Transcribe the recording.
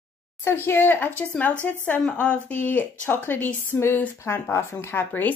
So here I've just melted some of the chocolatey smooth plant bar from Cadbury's.